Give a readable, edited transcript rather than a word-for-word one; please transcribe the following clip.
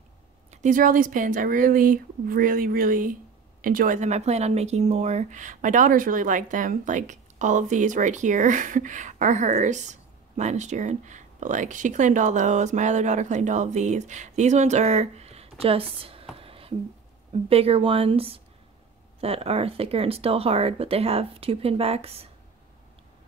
These are all these pins. I really, really, really enjoy them. I plan on making more. My daughters really like them. Like, all of these right here are hers, minus Jiren. But like, she claimed all those. My other daughter claimed all of these. These ones are just bigger ones that are thicker and still hard, but they have two pin backs.